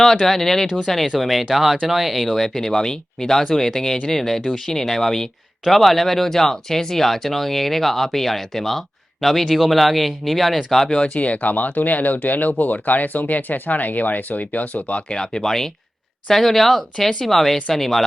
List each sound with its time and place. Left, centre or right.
0.0 s speech: centre
11.1 s speech: left
15.1 s speech: centre